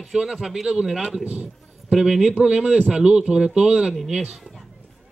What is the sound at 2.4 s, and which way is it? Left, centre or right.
A man's voice, right.